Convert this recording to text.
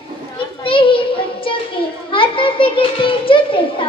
कितने ही बच्चों के हाथों से गिरते जूते।